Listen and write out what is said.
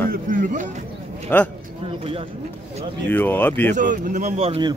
Pulli? Ha? Pulli qo'yapsizmi? Yo'q, bepul. Nima bor meni?